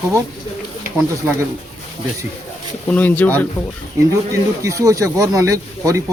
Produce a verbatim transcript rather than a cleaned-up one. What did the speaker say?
খবর পঞ্চাশ লাখের বেশি। কোনো ইনজুরির খবর? ইনজুর টিনজুর কিছু হয়েছে, গড় মালিক হরি।